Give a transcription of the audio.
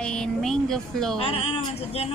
In mango float. Ara na naman sa dyan.